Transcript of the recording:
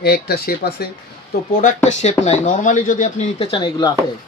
একটা শেপ আছে। তো প্রোডাক্টের শেপ নাই, নর্মালি যদি আপনি নিতে চান এগুলো আছে।